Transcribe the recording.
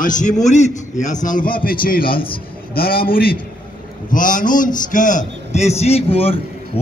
A și murit, i-a salvat pe ceilalți, dar a murit. Vă anunț că, desigur,